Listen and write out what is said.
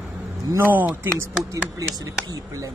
No things put in place fi di people dem.